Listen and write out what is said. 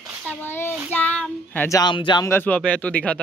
तारपरे जाम। हाँ, जाम, जाम गाछ वहाँ पे है तो दिखाता।